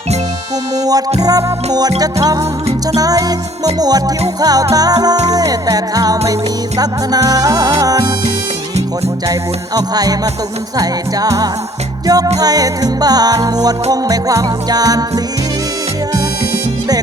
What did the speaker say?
ผู้หมวดครับหมวดจะทำชะไหนเมื่อหมวดหิวข้าวตาลายแต่ข้าวไม่มีสักนานมีคนใจบุญเอาไข่มาตุนใส่จาน ยกให้ถึงบ้านหมวดคงไม่ความจานเสีย